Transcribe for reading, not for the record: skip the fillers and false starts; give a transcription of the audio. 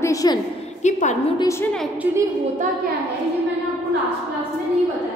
कि permutation actually होता क्या है, ये मैंने आपको लास्ट क्लास में नहीं बताया।